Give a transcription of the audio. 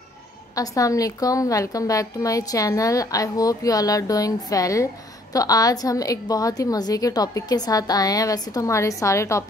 अस्सलाम वालेकुम, welcome back to my channel. I hope you all are doing well. तो आज हम एक बहुत ही मज़े के टॉपिक के साथ आए हैं। वैसे तो हमारे सारे टॉपिक